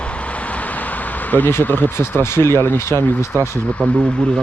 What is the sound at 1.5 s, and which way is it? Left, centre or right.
Speech, left.